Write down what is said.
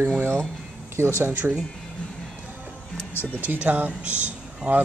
Wheel, keyless entry. So the T-tops,